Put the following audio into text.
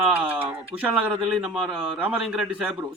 ಕುಶಾಲನಗರದಲ್ಲಿ ನಮ್ಮ ರಾಮಲಿಂಗಾರೆಡ್ಡಿ ಸಾಹೇಬರು.